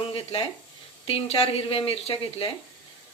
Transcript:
घेतला आहे. 3-4 हिरव्या मिरच्या घेतल्या आहे.